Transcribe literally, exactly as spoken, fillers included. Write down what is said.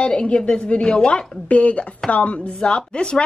And give this video what? Big thumbs up. This recipe.